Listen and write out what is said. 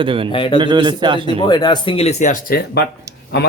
দেবেন। হ্যাঁ, এটা দুই এসি করে দিব। এটা সিঙ্গেল এসি আসছে, বাট আমার।